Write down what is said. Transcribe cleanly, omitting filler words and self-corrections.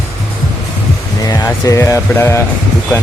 ને આ છે આપણા દુકાન.